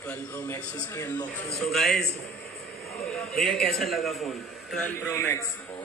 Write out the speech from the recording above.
12 Pro Max इसकी unboxing. So guys, भैया कैसा लगा phone 12 Pro Max?